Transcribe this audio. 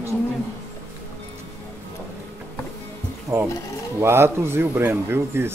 Ó, o Atos e o Breno, viu? Que